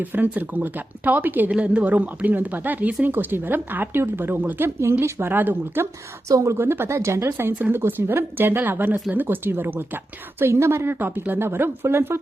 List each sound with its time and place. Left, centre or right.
0.0 s speech: right
1.5 s speech: centre
4.8 s speech: right
5.3 s a woman's voice: right
5.8 s a woman's voice: right
6.6 s a woman's voice: right
6.9 s a woman's voice: right
10.4 s a woman's voice: right